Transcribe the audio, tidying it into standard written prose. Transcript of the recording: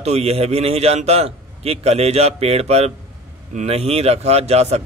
तू यह भी नहीं जानता कि कलेजा पेड़ पर नहीं रखा जा सकता?